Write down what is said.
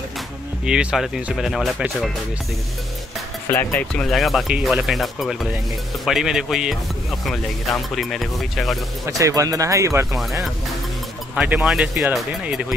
ये भी 350 में रहने वाला है। चेकआउट करोगे इस तरीके से फ्लैग टाइप से मिल जाएगा। बाकी ये वाले पेंट आपको अवेलेबल हो जाएंगे। तो बड़ी में देखो ये आपको मिल जाएगी रामपुरी में, देखो भी चेकआउट करो। अच्छा ये वंदना है, ये वर्तमान है ना, हाँ डिमांड इसकी ज़्यादा होती है ना। ये देखो।